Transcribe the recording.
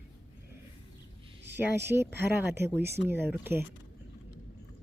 씨앗이 발화가 되고 있습니다. 이렇게.